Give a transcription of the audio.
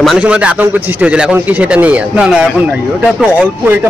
মানুষের মধ্যে আতঙ্ক সৃষ্টি হয়েছিল, এখন কি সেটা নেই আর? না না, এখন নাই। ওটা তো অল্প, এটা।